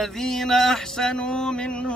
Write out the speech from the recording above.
الذين أحسنوا منهم.